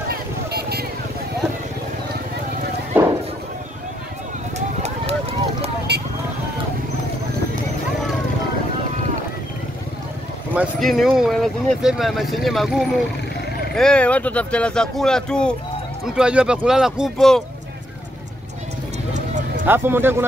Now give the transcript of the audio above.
Umaskini huu hela zenyewe sasa hivi maisha yenyewe magumu. Watu watafuta hela za kula tu, mtu ajue pa kulala kupo. Hapo mondeni kuna.